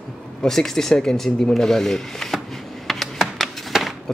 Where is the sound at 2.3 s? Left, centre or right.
Centre.